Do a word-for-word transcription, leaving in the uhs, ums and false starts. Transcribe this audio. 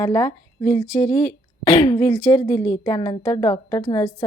मला wheelchair wheelchair दिली. त्यानंतर डॉक्टर, नर्स.